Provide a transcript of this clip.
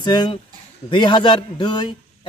Chwng 2002,